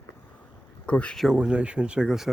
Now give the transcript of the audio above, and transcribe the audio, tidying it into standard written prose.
Kościołu Najświętszego.